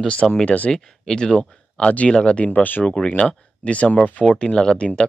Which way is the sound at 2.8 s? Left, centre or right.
Left.